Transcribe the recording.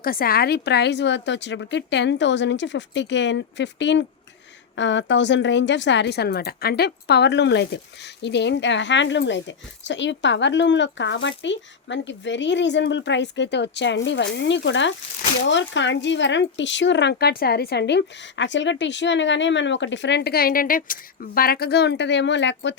ఒక sari price worth వచ్చేటప్పటికి 10,000 నుంచి 50K, 15,000 range of saris అనమాట. అంటే పవర్ లూమ్లో అయితే, ఇదేంటి హ్యాండ్లూమ్లో అయితే. సో ఇవి పవర్ లూమ్లో కాబట్టి మనకి వెరీ రీజనబుల్ ప్రైస్కి అయితే వచ్చాయండి. ఇవన్నీ కూడా ప్యూర్ కాంజీవరం టిష్యూ రంకాట్ శారీస్ అండి. యాక్చువల్గా టిష్యూ అనగానే మనం ఒక డిఫరెంట్గా ఏంటంటే బరకగా ఉంటుందేమో, లేకపోతే.